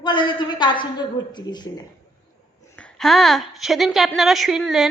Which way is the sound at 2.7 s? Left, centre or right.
Centre.